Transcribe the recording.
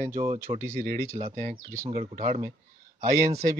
जो छोटी सी रेहड़ी चलाते हैं कृष्णगढ़ कुठाड़ में। आइए इनसे भी।